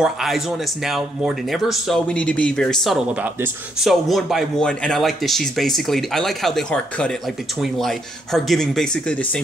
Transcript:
Eyes on us now more than ever, so we need to be very subtle about this. So one by one, and I like this, she's basically, I like how they hard cut it, like between like her giving basically the same